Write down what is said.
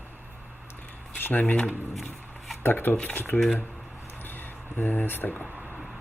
Przynajmniej tak to odczytuję z tego.